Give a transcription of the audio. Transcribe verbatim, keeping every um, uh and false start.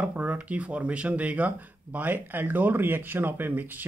Product की formation देगा by aldol reaction of a mixture.